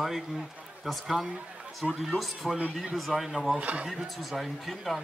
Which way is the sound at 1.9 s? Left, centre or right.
Centre.